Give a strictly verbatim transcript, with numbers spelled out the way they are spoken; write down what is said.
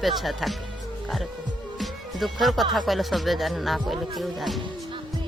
পেছা থাকে। কারে কব? দুঃখের কথা কইলে সবে জানে, না কইলে কেউ জানে না।